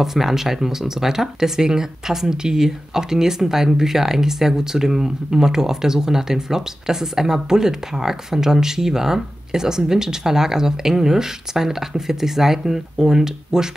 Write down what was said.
Kopf mehr anschalten muss und so weiter. Deswegen passen auch die nächsten beiden Bücher eigentlich sehr gut zu dem Motto Auf der Suche nach den Flops. Das ist einmal Bullet Park von John Cheever. Ist aus dem Vintage Verlag, also auf Englisch, 248 Seiten und